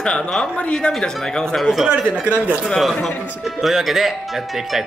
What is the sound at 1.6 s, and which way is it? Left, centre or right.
Speech, centre.